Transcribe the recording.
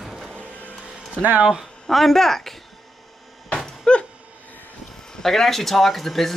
So now I'm back. I can actually talk because the business